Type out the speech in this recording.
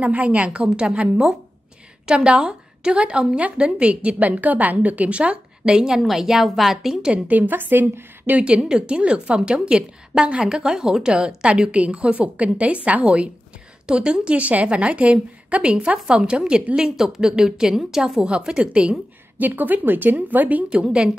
Năm 2021. Trong đó, trước hết ông nhắc đến việc dịch bệnh cơ bản được kiểm soát, đẩy nhanh ngoại giao và tiến trình tiêm vaccine, điều chỉnh được chiến lược phòng chống dịch, ban hành các gói hỗ trợ, tạo điều kiện khôi phục kinh tế xã hội. Thủ tướng chia sẻ và nói thêm, các biện pháp phòng chống dịch liên tục được điều chỉnh cho phù hợp với thực tiễn. Dịch COVID-19 với biến chủng Delta.